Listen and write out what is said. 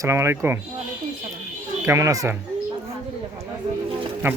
আসসালামু আলাইকুম। ওয়ালাইকুম সালাম। কেমন আছেন? আলহামদুলিল্লাহ ভালো আছি।